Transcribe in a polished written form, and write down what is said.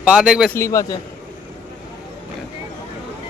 পা দেখবে স্লিপ আছে।